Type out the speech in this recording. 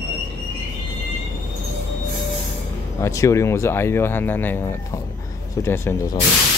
啊，7605是 I633那个头，速间选多少？